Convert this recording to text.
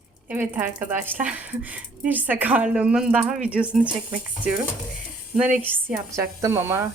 Evet arkadaşlar, bir sakarlığımın daha videosunu çekmek istiyorum. Nar ekşisi yapacaktım ama.